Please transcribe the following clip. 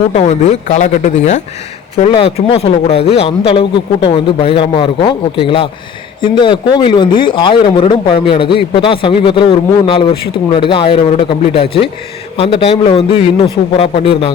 கூட்டம் வந்து களை கட்டுதுங்க. சும்மா சொல்லக்கூடாது, அந்த அளவுக்கு கூட்டம் வந்து பயங்கரமாக இருக்கும். ஓகேங்களா? இந்த கோவில் வந்து 1000 வருடம் பழமையானது. இப்போ தான் சமீபத்தில் ஒரு 3-4 வருஷத்துக்கு முன்னாடி தான் 1000 வருடம் கம்ப்ளீட் ஆச்சு. அந்த டைமில் வந்து இன்னும் சூப்பராக பண்ணியிருந்தாங்க.